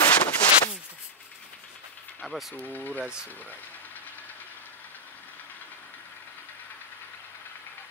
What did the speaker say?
अब सूरज सूरज।